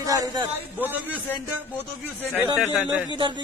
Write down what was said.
इधर इधर। Both of you center, both of you center. Center, center. इधर।